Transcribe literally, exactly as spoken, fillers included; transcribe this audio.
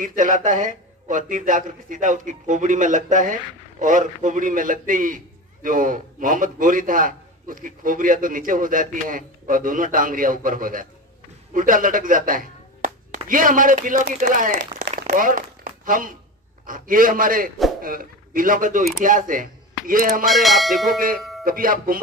तीर चलाता है और तीर जाकर के सीधा उसकी खोपड़ी में लगता है और खोपड़ी में लगते ही जो मोहम्मद गोरी था उसकी खोपड़ियां तो नीचे हो जाती हैं और दोनों टांगरियां ऊपर हो जाती हैं, उल्टा लटक जाता है। ये हमारे भीलों की कला है और हम ये हमारे भीलों का जो इतिहास है, ये हमारे आप देखोगे कभी आप।